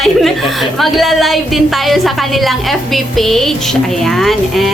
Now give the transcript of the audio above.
Magla-live din tayo sa kanilang FB page. Ayan.